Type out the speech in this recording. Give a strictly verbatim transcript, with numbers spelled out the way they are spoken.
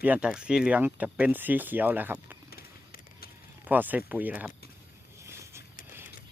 เปลี่ยนจากสีเหลืองจะเป็นสีเขียวแล้วครับ พอใส่ปุ๋ยแล้วครับ